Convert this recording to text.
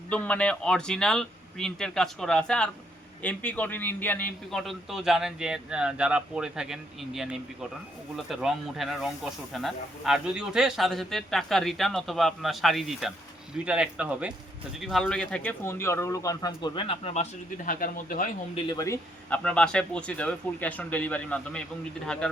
একদম মানে অরিজিনাল প্রিন্টের কাজ করা আছে। আর MP cotton, Indian MP cotton তো জানেন যে যারা পরে থাকেন ইন্ডিয়ান এমপি কটন, ওগুলোতে রং ওঠে না, রং কষ ওঠে না। আর যদি ওঠে সাথে সাথে টাকা রিটার্ন অথবা আপনার শাড়ি রিটার্ন, দুইটার একটা হবে। তো যদি ভালো লেগে থাকে ফোন দিয়ে অর্ডারগুলো কনফার্ম করবেন। আপনার বাসা যদি ঢাকার মধ্যে হয়, হোম ডেলিভারি আপনার বাসায় পৌঁছে যাবে full cash on ডেলিভারির মাধ্যমে। এবং যদি ঢাকার